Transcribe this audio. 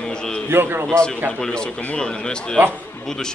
Мы уже You're gonna love боксируем на более высоком уровне, но если в будущем.